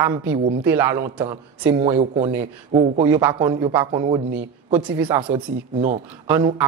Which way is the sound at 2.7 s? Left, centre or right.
Centre.